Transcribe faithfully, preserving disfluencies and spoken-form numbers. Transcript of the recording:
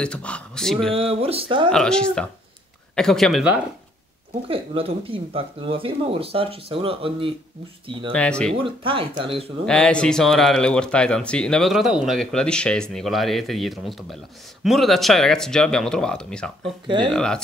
Detto, ma è possibile? War, War Star. Allora ci sta. Ecco, chiama il V A R. Comunque una Tompi Impact, nuova firma War Star, ci sta una ogni bustina. Eh sì. War Titan che sono una Eh sì, sono rare le War Titan, sì. Ne avevo trovata una che è quella di Szczesny, con la rete dietro, molto bella. Muro d'acciaio, ragazzi, già l'abbiamo trovato, mi sa. Ok. Della Lazio.